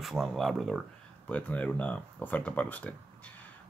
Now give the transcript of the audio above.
Newfoundland Labrador puede tener una oferta para usted.